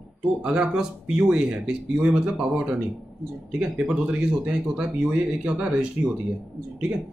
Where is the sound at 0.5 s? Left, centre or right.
Centre.